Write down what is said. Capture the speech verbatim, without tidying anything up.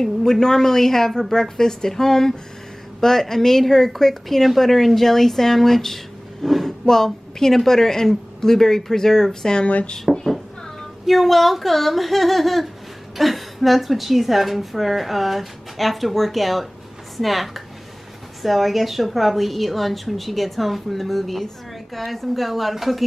Would normally have her breakfast at home, but I made her a quick peanut butter and jelly sandwich. Well, peanut butter and blueberry preserve sandwich. You're welcome. That's what she's having for uh, after workout snack. So I guess she'll probably eat lunch when she gets home from the movies. All right, guys, I've got a lot of cooking.